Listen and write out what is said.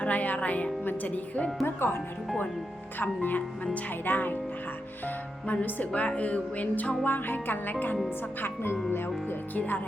อะไรอะไรอ่ะมันจะดีขึ้น เมื่อก่อนนะทุกคนคำนี้มันใช้ได้นะคะ มันรู้สึกว่าเออเว้นช่องว่างให้กันและกันสักพักหนึ่งแล้วเผื่อคิดอะไร